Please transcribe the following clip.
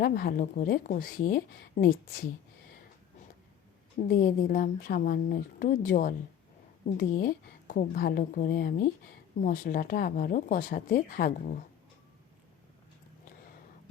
ভালো করে কষিয়ে নিচ্ছি। দিয়ে দিলাম সামান্য একটু জল, দিয়ে খুব ভালো করে আমি মশলাটা আবারও কষাতে থাকব।